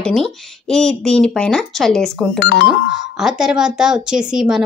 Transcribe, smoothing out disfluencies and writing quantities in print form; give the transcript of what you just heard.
వాటిని ఈ దీనిపైన చల్లేసుకుంటున్నాను. ఆ తర్వాత వచ్చేసి మనం.